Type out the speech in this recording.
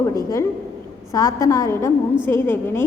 சாத்தனாரிடம் முன் செய்த வினை.